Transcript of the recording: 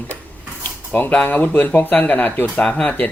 ของกลางอาวุธปืนพกสั้นขนาด.357